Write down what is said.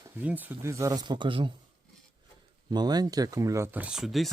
Він сюди, зараз покажу. Маленький акумулятор, сюди.